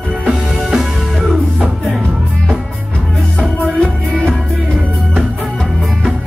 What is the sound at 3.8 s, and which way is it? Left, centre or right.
Music, left.